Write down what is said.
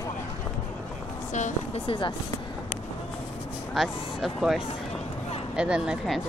So this is us. Us, of course. And then my parents are